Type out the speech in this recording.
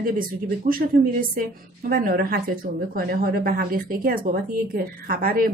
به زودی به گوشتون می‌رسه و ناراحتتون می‌کنه. حالا به هم ریختگی از بابت یک خبر.